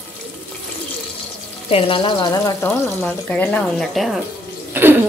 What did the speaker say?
இப்போ இது நல்லா வதங்கட்டும். நம்ம அதுக்கடையில் வந்துட்டு.